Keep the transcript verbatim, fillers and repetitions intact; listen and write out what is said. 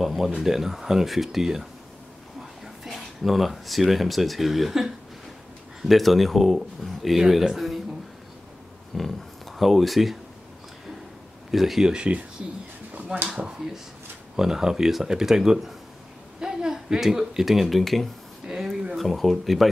Wow, more than that, nah? hundred fifty. Yeah. Wow, you're fat. No, no, Syrian hamster is heavier. That's the only whole area, right? Yeah, that's the only hole. Mm. How old is he? Is a he or she? He, about one and a half years. One and a half years. Appetite good? Yeah, yeah, very good. Eating, eating and drinking? Very well. Come on, hold. He bites.